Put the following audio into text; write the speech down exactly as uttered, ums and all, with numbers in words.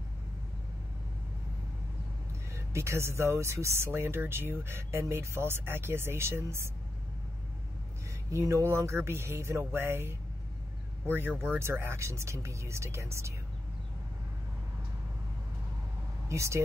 Because those who slandered you and made false accusations, you no longer behave in a way where your words or actions can be used against you. You stand